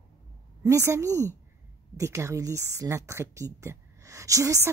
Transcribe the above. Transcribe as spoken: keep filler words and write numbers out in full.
Mes amis, déclare Ulysse l'intrépide, je veux savoir.